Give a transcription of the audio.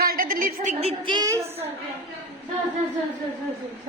গালটাতে lipstick দিচ্ছিস।